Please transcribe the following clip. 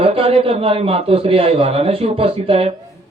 सहकार्य करणारी मातोश्री आई वाराणसी उपस्थित आहे.